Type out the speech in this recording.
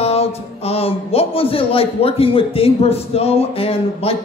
What was it like working with Dean Bristow and Mike